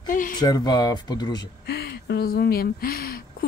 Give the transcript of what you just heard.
Przerwa w podróży. Rozumiem.